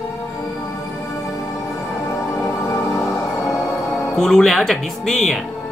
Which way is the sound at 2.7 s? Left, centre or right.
Left.